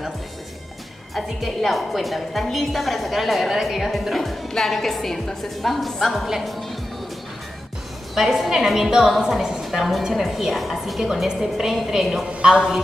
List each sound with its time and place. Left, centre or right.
1.1 s a woman's voice: centre
8.1 s a woman's voice: centre
12.3 s a woman's voice: right